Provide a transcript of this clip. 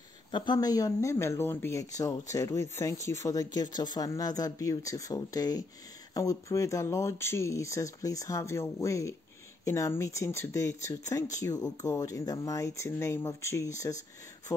Papa, may your name alone be exalted. We thank you for the gift of another beautiful day. And we pray that, Lord Jesus, please have your way in our meeting today too. Thank you, O God, in the mighty name of Jesus, for